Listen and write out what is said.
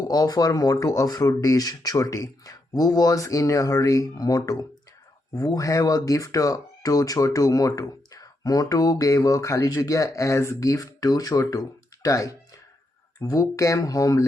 Offer Motu a fruit dish? Choti. Who was in a hurry? Motu. Who have a gift to Chotu? Motu. Motu gave a ખાલી જગ્યા as gift to Chotu. Tie. Who came home?